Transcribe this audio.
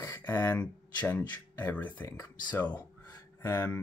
And change everything. So.